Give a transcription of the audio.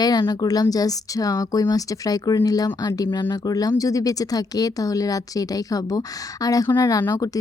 রান্না করলাম, জাস্ট কই মাছটা ফ্রাই করে নিলাম আর ডিম রান্না করলাম। যদি বেঁচে থাকে তাহলে রাত্রে এটাই খাবো। আর এখন আর রান্নাও করতে।